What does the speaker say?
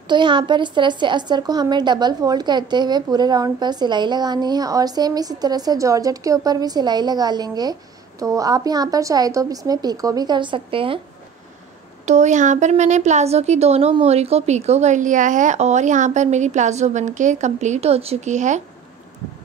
तो यहाँ पर इस तरह से अस्तर को हमें डबल फोल्ड करते हुए पूरे राउंड पर सिलाई लगानी है और सेम इसी तरह से जॉर्जेट के ऊपर भी सिलाई लगा लेंगे। तो आप यहाँ पर चाहे तो इसमें पीको भी कर सकते हैं। तो यहाँ पर मैंने प्लाज़ो की दोनों मोरी को पीको कर लिया है और यहाँ पर मेरी प्लाज़ो बनके कंप्लीट हो चुकी है।